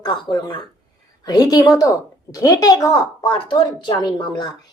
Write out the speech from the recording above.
হলো না। রীতিমতো ঘেঁটে ঘ পার্থর জামিন মামলা।